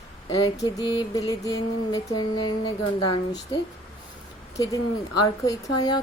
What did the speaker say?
Kediyi belediyenin veterinerine göndermiştik. Kedinin arka iki ayağı